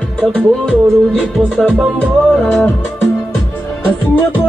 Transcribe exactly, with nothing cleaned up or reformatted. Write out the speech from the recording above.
Tá fundo de posta bambora. Assim.